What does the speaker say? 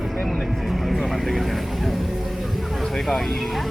때문에 이제 방송을 만들게 되는 거고, 저희가 이